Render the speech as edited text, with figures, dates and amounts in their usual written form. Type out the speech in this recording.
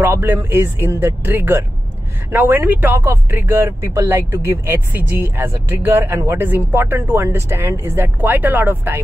Problem is in the trigger. Now, when we talk of trigger, people like to give HCG as a trigger, and what is important to understand is that quite a lot of times